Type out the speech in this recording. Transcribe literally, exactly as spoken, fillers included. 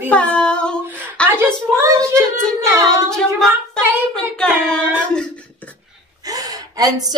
I just want you to know that you're my favorite girl. And so.